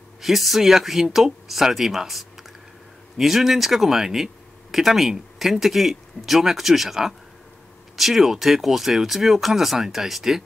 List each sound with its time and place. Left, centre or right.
0.2 s speech: centre